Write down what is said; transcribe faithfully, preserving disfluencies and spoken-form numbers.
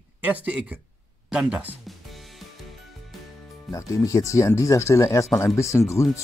Erst die Ecke, dann das. Nachdem ich jetzt hier an dieser Stelle erstmal ein bisschen grün